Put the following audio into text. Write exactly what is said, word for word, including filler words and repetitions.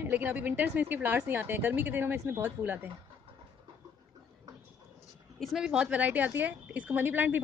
लेकिन अभी विंटर्स में इसके फ्लावर्स नहीं आते हैं, गर्मी के दिनों में इसमें बहुत फूल आते हैं। इसमें भी बहुत वैरायटी आती है। इसको मनी प्लांट भी।